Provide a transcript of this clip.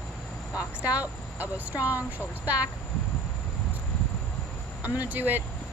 Boxed out, elbows strong, shoulders back. I'm gonna do it.